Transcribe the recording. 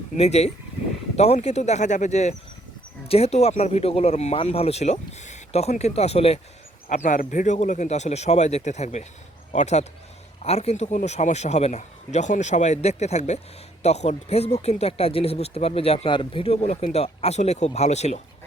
নিজেই, তখন কিন্তু দেখা যাবে যে যেহেতু আপনার ভিডিওগুলোর মান ভালো ছিল, তখন কিন্তু আসলে আপনার ভিডিওগুলো কিন্তু আসলে সবাই দেখতে থাকবে, অর্থাৎ আর কিন্তু কোনো সমস্যা হবে না। যখন সবাই দেখতে থাকবে তখন ফেসবুক কিন্তু একটা জিনিস বুঝতে পারবে যে আপনার ভিডিওগুলো কিন্তু আসলে খুব ভালো ছিল।